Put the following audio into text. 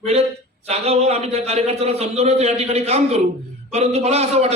वेळेत सांगावं, आम्ही त्या कार्यकर्त्यांना समजवण्याचं या ठिकाणी काम करू. परंतु मला असं वाटत.